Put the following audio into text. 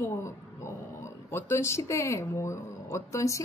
어떤 시대에 뭐 어떤 시간.